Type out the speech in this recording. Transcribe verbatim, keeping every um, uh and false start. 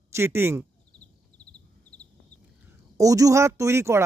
Cheating. অজুহাত তৈরি করা।